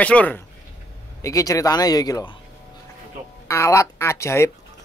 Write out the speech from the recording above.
Wis, Lur. Iki ceritane ya iki lho. Alat ajaib.